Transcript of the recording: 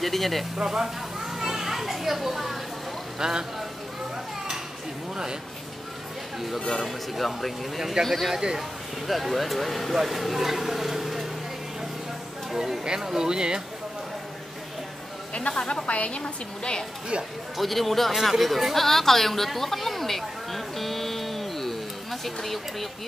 Jadinya, Dek? Berapa? Ah. Ih, murah ya. Gila, garam masih gambreng ini. Yang jaganya aja ya? Enggak, dua aja. Dua aja. Gohu. Enak gohunya ya. Enak karena pepayanya masih muda ya? Iya. Oh, jadi muda enak gitu. Kalau yang udah tua kan lembek. Gitu. Masih kriuk-kriuk gitu.